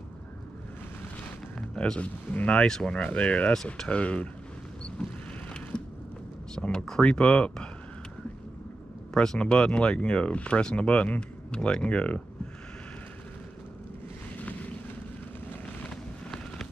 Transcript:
There's a nice one right there. That's a toad. So I'm gonna creep up, pressing the button, letting go, pressing the button, letting go.